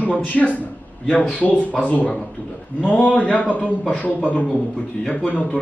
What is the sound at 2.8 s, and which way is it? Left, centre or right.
A man's voice, left.